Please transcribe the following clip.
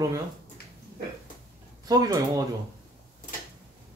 그러면? 수학이 좋아, 영어가 좋아?